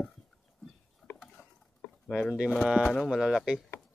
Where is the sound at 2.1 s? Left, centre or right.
Centre.